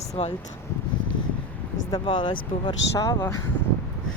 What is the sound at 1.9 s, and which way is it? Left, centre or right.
Speech, left.